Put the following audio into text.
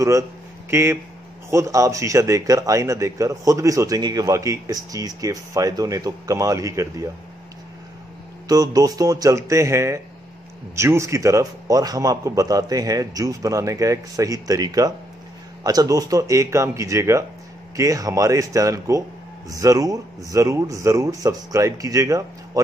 कि खुद आप शीशा देखकर, आईना देखकर खुद भी सोचेंगे कि वाकई इस चीज़ के फ़ायदों ने तो कमाल ही कर दिया। तो दोस्तों चलते हैं जूस की तरफ और हम आपको बताते हैं जूस बनाने का एक सही तरीका। अच्छा दोस्तों, एक काम कीजिएगा कि हमारे इस चैनल को ज़रूर ज़रूर ज़रूर सब्सक्राइब कीजिएगा और।